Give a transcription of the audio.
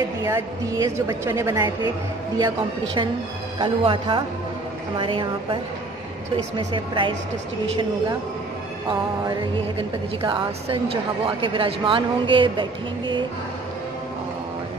दिए जो बच्चों ने बनाए थे, दिया कंपटीशन कल हुआ था हमारे यहाँ पर, तो इसमें से प्राइस डिस्ट्रीब्यूशन होगा। और ये है गणपति जी का आसन जहाँ वो आके विराजमान होंगे, बैठेंगे। और।